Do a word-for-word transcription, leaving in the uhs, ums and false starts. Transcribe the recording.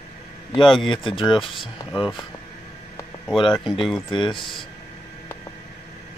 Y'all get the drift of what I can do with this.